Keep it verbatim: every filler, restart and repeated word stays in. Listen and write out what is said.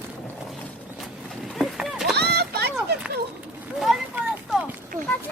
와, 빠지겠어. 빠질 뻔했어.